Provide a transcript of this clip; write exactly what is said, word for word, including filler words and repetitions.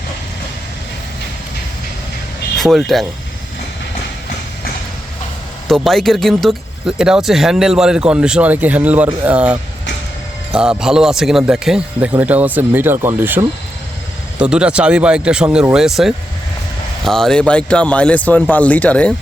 Fuel tank. তো বাইকের কিন্তু এটা হচ্ছে হ্যান্ডেল বারের কন্ডিশন। অনেকে হ্যান্ডেল বার ভালো আছে কিনা দেখে। দেখুন, এটা হচ্ছে মিটার কন্ডিশন। তো দুটা চাবি বাইকটার সঙ্গে রয়েছে। আর এই বাইকটা মাইলেজ পাবেন পার লিটারে।